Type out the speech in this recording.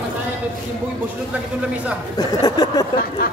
Masaya kay Jimboy, buslot lagi itong lamisa.